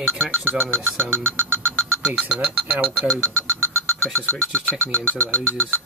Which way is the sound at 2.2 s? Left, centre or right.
Right.